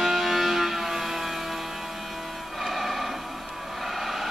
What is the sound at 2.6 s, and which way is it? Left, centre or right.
Music, centre.